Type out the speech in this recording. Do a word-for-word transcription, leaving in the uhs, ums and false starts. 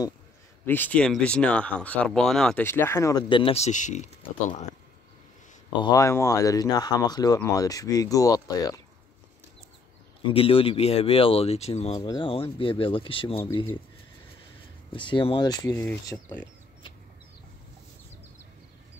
ريشتين بجناحه خربانات، اشلحن ورد نفس الشي طلعن. وهاي ما أدري جناحها مخلوع، ما أدري شبيه، قوة الطير. قالوا لي بيها بيضة ذيك المرة، لا وين بيها بيضة، كل شي ما بيها، بس هي ما أدري إيش فيها هيك الطير.